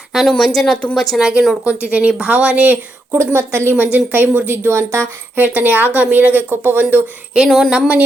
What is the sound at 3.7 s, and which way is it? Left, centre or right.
A woman's voice, right.